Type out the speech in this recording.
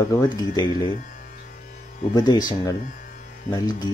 ഭഗവത്ഗീതയിലെ ഉപദേശങ്ങൾ നൽകി.